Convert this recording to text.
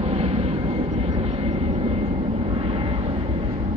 (no speech)